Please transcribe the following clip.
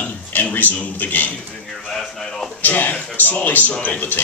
And resumed the game. He was in here last night all Jack slowly circled the table.